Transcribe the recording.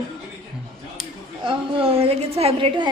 हो, लगेच व्हायब्रेट.